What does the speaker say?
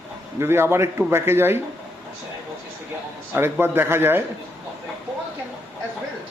যদি আবার একটু ব্যাকে যাই, আরেকবার দেখা যায়। Paul can as well.